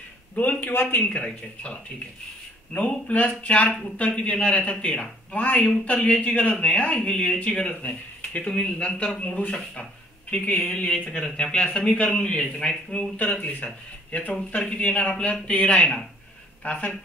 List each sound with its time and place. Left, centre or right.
0.4 s a man's voice: left; by 9.4 s centre
10.3 s a man's voice: left
13.2 s a man's voice: left